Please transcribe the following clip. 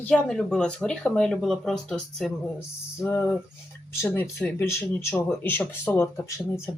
Я не любила з горіхами, я любила просто з цим, з пшеницею, більше нічого, і щоб солодка пшениця.